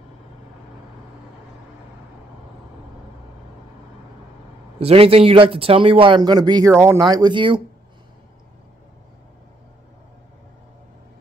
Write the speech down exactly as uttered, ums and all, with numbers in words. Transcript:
Is there anything you'd like to tell me why I'm gonna be here all night with you?